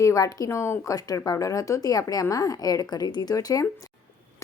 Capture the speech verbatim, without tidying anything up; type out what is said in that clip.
વાટકીનો custard powder હતો તે આપણે આમાં એડ કરી દીધો છે.